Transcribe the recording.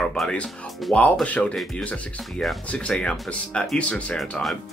Buddies while the show debuts at 6 p.m., 6 a.m. Eastern Standard Time.